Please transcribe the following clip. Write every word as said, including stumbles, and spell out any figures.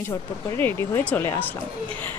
ঝটপট করে রেডি হয়ে চলে আসলাম।